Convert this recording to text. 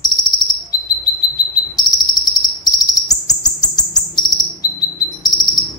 (no speech)